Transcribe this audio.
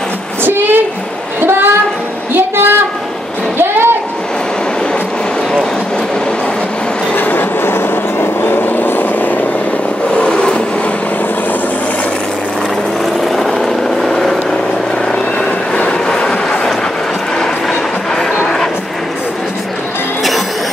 3, 2, 1, jeď!